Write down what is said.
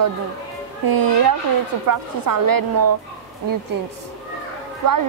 He helped me to practice and learn more new things. While